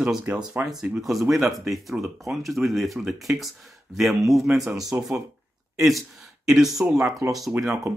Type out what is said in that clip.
Are just girls fighting, because the way that they throw the punches, the way they throw the kicks, their movements and so forth, it is so lackluster when you now